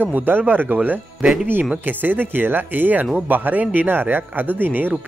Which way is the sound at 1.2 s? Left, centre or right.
Right.